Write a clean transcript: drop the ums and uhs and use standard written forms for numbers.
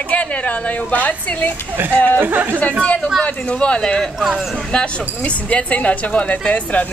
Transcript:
Generalno je ubacili, za cijelu godinu vole našu, mislim, djeca inače vole te estradne.